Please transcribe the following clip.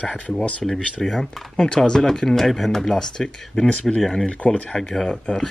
تحت في الوصف اللي بيشتريها. ممتازة، لكن عيبها انها بلاستيك. بالنسبة لي يعني ال quality حقها.